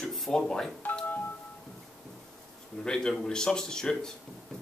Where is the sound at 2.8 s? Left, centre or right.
Centre.